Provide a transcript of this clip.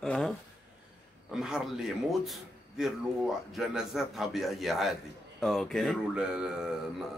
نهار اللي يموت دير له جنازه طبيعية عادي. ديروا.